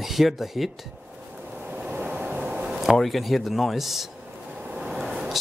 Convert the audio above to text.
Hear the heat, or you can hear the noise.